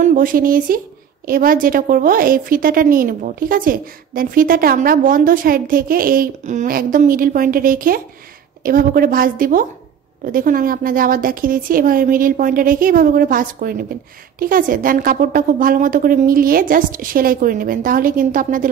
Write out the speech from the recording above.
বসিয়ে নিয়েছি। এবার যেটা করব, এই ফিতাটা নিয়ে নেব, ঠিক আছে। দেন ফিতাটা আমরা বন্ধ সাইড থেকে এই একদম মিডিল পয়েন্টে রেখে এভাবে করে ভাঁজ দিব। তো দেখুন আমি আপনাদের আবার দেখিয়ে দিচ্ছি, এভাবে মিডিল পয়েন্টে রেখে এভাবে করে ভাঁজ করে নেবেন, ঠিক আছে। দেন কাপড়টা খুব ভালো মতো করে মিলিয়ে জাস্ট সেলাই করে নেবেন, তাহলে কিন্তু আপনাদের।